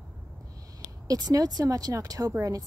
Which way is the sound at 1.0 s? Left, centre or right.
Right.